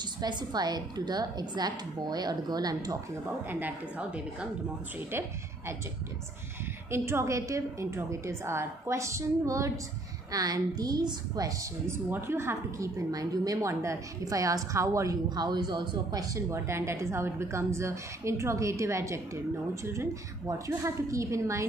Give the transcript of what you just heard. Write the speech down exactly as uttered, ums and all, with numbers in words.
Specify to the exact boy or the girl I'm talking about, and that is how they become demonstrative adjectives. Interrogative, interrogatives are question words, and these questions, what you have to keep in mind, you may wonder if I ask how are you, how is also a question word, and that is how it becomes a interrogative adjective. No children, what you have to keep in mind